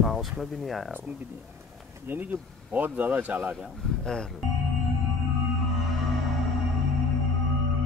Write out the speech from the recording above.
हाँ, उसमें भी नहीं आया वो। उसमें भी नहीं आया, यानी कि बहुत ज़्यादा चालाक है।